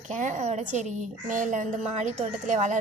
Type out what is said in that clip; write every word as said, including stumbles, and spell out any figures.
அதோட சரி மேலே வந்து மாடி தோட்டத்திலே வளர்.